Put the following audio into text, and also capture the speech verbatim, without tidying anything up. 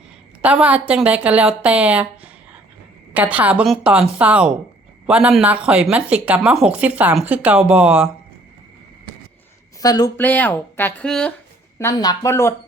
แต่ว่าจั่งใดก็แล้วแต่ กะท่าเบิ่งตอนเช้า ว่าน้ำหนักข้อยมันสิกลับมาหกสิบสามคือเก่าบ่ สรุปแล้วก็คือน้ำหนักบ่ลด